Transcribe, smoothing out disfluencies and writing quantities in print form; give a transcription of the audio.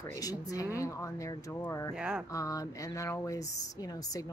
Decorations hanging on their door. Yeah. And that always, you know, signals.